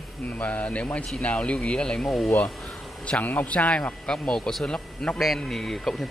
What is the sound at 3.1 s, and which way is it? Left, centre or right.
Speech, left.